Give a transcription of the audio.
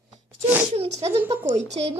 Chciałybyśmy mieć razem pokój. Czy